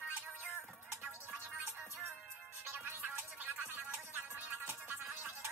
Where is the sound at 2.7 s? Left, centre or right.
Right.